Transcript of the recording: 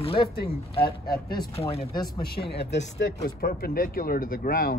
Lifting at this point, if this machine, if this stick was perpendicular to the ground,